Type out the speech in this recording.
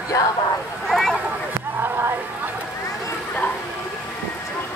やばい。やばい。痛い。